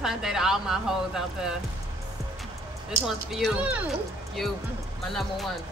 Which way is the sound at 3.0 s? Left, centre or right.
Centre.